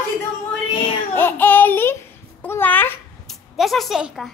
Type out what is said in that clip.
Do Murilo. Ele pular dessa cerca.